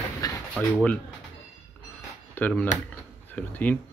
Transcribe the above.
iWell Terminal 13.